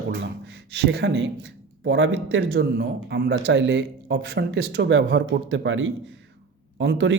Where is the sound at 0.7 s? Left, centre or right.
Right.